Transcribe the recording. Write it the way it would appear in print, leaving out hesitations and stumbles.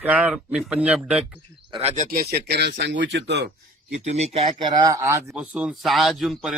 नमस्कार, मी पंजाब डख. राज्यातल्या शेतकऱ्यांना सांगू इच्छितो की तुम्ही काय करा, आजपासून 6 जून पर्यंत.